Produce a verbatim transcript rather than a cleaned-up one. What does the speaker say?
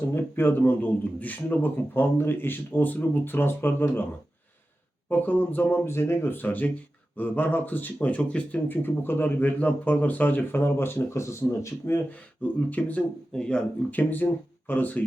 Hep bir adım önde olduğunu düşünüyorum. Bakın puanları eşit olsa ve bu transferlere rağmen. Bakalım zaman bize ne gösterecek? Ben haksız çıkmayı çok isterim çünkü bu kadar verilen paralar sadece Fenerbahçe'nin kasasından çıkmıyor. Ülkemizin yani ülkemizin parası.